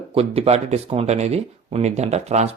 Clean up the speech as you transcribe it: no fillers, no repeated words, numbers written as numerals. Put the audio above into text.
కొద్దిపాటి డిస్కౌంట్ అనేది ఉండిద్దంట.